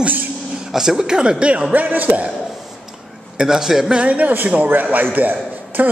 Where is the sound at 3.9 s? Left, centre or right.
Right.